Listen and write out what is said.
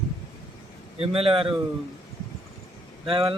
MLA గారు దయ వలన.